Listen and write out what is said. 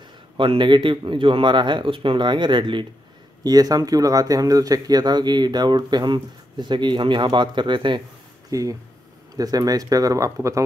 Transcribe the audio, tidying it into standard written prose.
और नेगेटिव जो हमारा है उस पर हम लगाएंगे रेड लीड। ये ऐसा हम क्यों लगाते हैं, हमने तो चेक किया था कि डायोड पे हम, जैसे कि हम यहाँ बात कर रहे थे कि जैसे मैं इस पर अगर आपको बताऊँ।